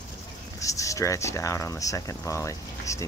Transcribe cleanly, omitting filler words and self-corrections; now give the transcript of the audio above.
Stretched out on the second volley. Just